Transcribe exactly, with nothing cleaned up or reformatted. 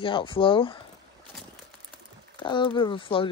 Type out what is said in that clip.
The outflow. Got a little bit of a flow.